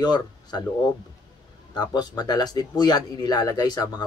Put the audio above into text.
sa loob. Tapos madalas din po yan inilalagay sa mga